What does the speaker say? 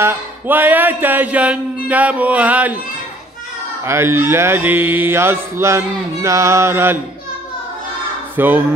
ويتجنبها الذي يصلى النار ثم.